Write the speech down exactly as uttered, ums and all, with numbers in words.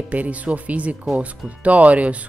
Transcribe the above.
Per il suo fisico scultoreo, il